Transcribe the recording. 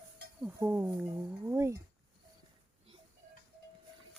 โอ้โห